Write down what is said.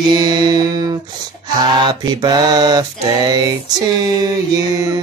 You. Happy birthday to you.